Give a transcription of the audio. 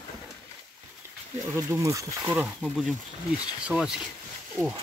Я уже думаю, что скоро мы будем есть салатики. О,